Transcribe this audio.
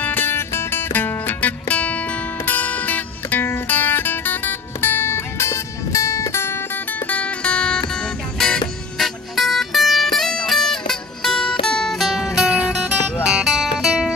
(no speech)